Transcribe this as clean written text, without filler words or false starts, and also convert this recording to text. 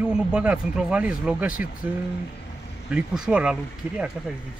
Unul băgat într-o valiză, l-au găsit Licușor al lui Chiriac, așa zice.